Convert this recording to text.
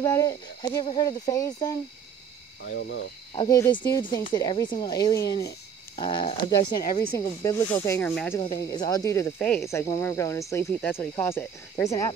About it? Yeah. Have you ever heard of the FAYZ then? I don't know. Okay, this dude thinks that every single alien abduction, every single biblical thing or magical thing is all due to the FAYZ. Like when we're going to sleep, that's what he calls it. There's an app.